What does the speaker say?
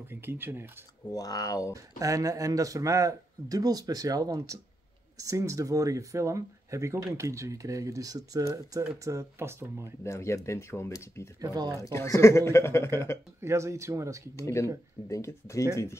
Ook een kindje heeft. Wauw. En dat is voor mij dubbel speciaal, want sinds de vorige film heb ik ook een kindje gekregen. Dus het past wel mooi. Damn, jij bent gewoon een beetje Peter Parker Ja, voilà, eigenlijk. Voilà, zo voel ik me ook, ja. Jij bent iets jonger dan ik, denk ik. Ik ben, ik denk het, 23.